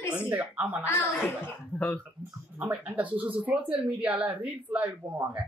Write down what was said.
ஆமா, ஆமா, அந்த சோசியல் மீடியால ரீல்ஸ் எல்லாம் இது பண்ணுவாங்க.